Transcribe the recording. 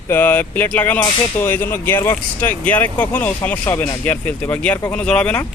Plate লাগানো আছে, তো এই জন্য গিয়ার বক্সটা গিয়ারে কখনো সমস্যা হবে না, গিয়ার ফেলতে বা গিয়ার কখনো জড়াবে না।